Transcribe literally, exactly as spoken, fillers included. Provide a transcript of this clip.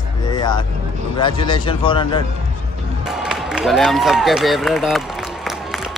ये यार, congratulation four hundred. चले हम सबके फेवरेट अब।